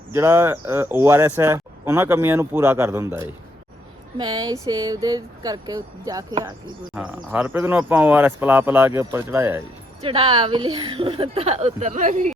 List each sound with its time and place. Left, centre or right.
0.1 s speech: centre; by 12.3 s right